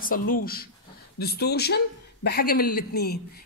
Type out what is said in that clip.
يحصلوش distortion بحاجة من الاثنين.